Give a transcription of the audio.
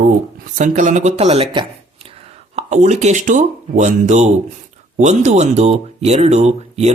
ಸಂಕಲನ ಗೊತ್ತಲ್ಲ ಲೆಕ್ಕ. ಉಳಿಕೆ ಎಷ್ಟು? 1. 1 1 2.